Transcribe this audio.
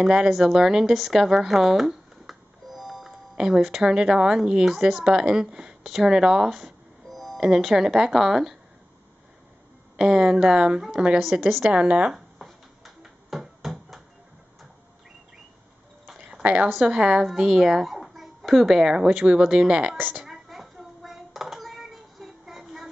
And that is the Learn and Discover Home. And we've turned it on. You use this button to turn it off and then turn it back on. And I'm going to go sit this down now. I also have the Pooh Bear, which we will do next.